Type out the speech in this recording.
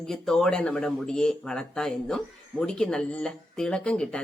ആരോഗ്യത്തോടെ നമ്മുടെ മുടിയെ വളർത്താം എന്നും മുടിക്ക് നല്ല തിളക്കം കിട്ടാൻ.